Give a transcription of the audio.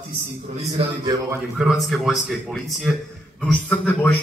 Sinkroniziranim djelovanjem Hrvatske vojske i policije duž crte bojišnice.